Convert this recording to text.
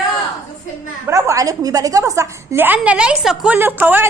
برافو عليكم، يبقى الإجابة صح، لأن ليس كل القواعد.